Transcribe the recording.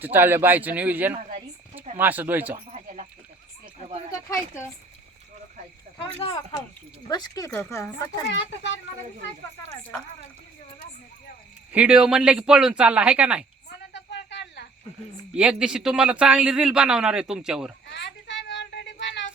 ते चाललं बाईचं नियोजन, मासं धुवायचं. तुमचं खायचं, खाऊन जावा खाऊन. बस की का? तुम्ही आता चाल, मला बी स्वयंपाक करायचा. नवऱ्याला 3 दिवस झाले नाहीत जेवायला. व्हिडिओ म्हणले की पळून चालला आहे का नाही? म्हणून तर पळ काढला. एक दिवशी तुम्हाला चांगली रील बनवणार आहे तुमच्यावर. आधीच आम्ही ऑलरेडी बनवतो.